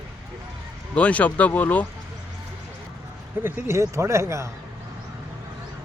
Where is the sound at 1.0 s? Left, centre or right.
Centre.